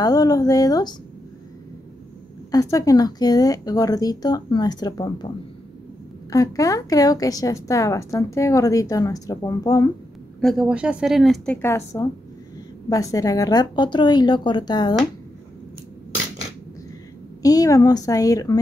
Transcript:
Los dedos hasta que nos quede gordito nuestro pompón. Acá creo que ya está bastante gordito nuestro pompón. Lo que voy a hacer en este caso va a ser agarrar otro hilo cortado y vamos a ir